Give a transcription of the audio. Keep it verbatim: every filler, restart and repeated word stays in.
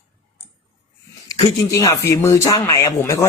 คือจริงๆอ่ะฝีมือช่างไหนอ่ะผมไม่ค่อย